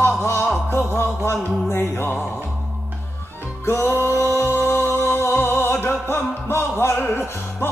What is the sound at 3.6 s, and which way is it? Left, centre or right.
Music, left.